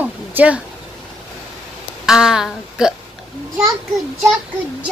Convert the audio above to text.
J. A G. Jug, jug.